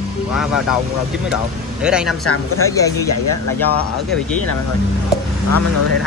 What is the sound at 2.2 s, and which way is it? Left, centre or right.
Speech, left.